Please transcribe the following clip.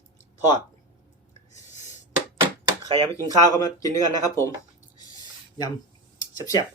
ทอด ใครอยากไปกินข้าวก็มากินด้วยกันนะครับผม ยำแซ่บๆ